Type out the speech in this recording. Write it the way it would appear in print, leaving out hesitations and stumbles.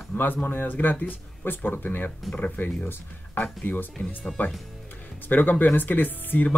Más monedas gratis, pues por tener referidos activos en esta página. Espero, campeones, que les sirva.